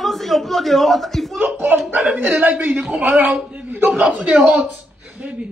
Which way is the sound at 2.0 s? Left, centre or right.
Centre.